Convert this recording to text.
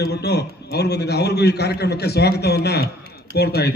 ಹೇಳ್ಬಿಟ್ಟು ಅವ್ರು ಬಂದಿದ್ದಾರೆ. ಅವ್ರಿಗೂ ಈ ಕಾರ್ಯಕ್ರಮಕ್ಕೆ ಸ್ವಾಗತವನ್ನ ಕೋರ್ತಾ ಇದ್ದೀವಿ.